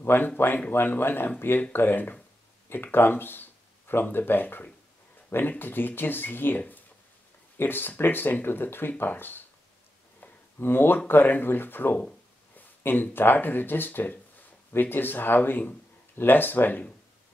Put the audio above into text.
1.11 ampere current, it comes from the battery. When it reaches here, it splits into the three parts. More current will flow in that resistor which is having less value.